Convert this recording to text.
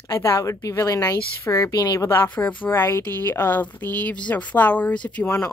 I thought would be really nice for being able to offer a variety of leaves or flowers if you want to